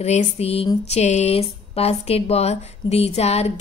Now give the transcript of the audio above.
Racing, chess, basketball, these are.